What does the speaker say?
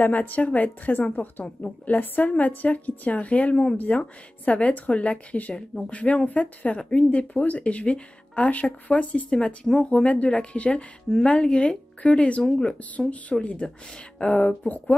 La matière va être très importante. Donc la seule matière qui tient réellement bien, ça va être l'acrygel. Donc je vais en fait faire une dépose et je vais à chaque fois systématiquement remettre de l'acrygel malgré que les ongles sont solides. Pourquoi?